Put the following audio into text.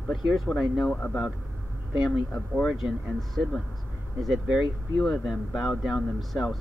But here's what I know about family of origin and siblings, is that very few of them bow down themselves.